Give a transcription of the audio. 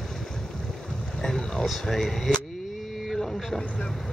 En als wij heel langzaam.